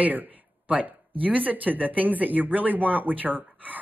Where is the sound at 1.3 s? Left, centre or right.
Right.